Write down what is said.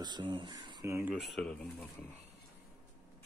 Falan gösterelim bakalım.